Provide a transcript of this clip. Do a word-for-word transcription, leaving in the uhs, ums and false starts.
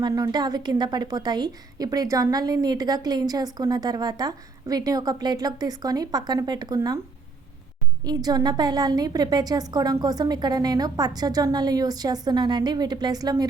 ఏమన్నా ఉంటే అవి కింద పడిపోతాయి. ఇప్పుడు ఈ జొన్నల్ని నీట్గా క్లీన్ చేసుకున్న తర్వాత వీటిని ఒక ప్లేట్లోకి తీసుకొని పక్కన పెట్టుకుందాం. ఈ జొన్న పేలాల్ని ప్రిపేర్ చేసుకోవడం కోసం ఇక్కడ నేను పచ్చ జొన్నలు యూస్ చేస్తున్నానండి. వీటి ప్లేస్లో మీరు